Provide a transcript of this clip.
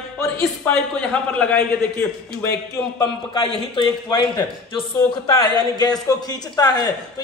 और इस पाइप को यहां पर लगाएंगे। देखिए कि वैक्यूम पंप का यही तो एक पॉइंट है जो सोखता है यानी गैस को खींचता है। तो